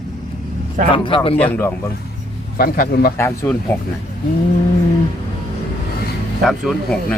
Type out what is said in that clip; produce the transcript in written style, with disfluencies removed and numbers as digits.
ฝันคักมันบ่ เสียงดวงเบิ่ง ฝันคักมันบ่ 306นะ 306นะ